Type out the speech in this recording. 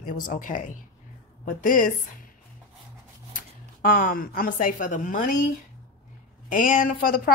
It was okay. But this, I'm gonna say for the money and for the